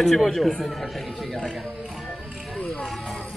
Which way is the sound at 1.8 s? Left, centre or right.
Centre.